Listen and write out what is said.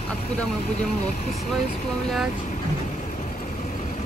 Откуда мы будем лодку свою сплавлять.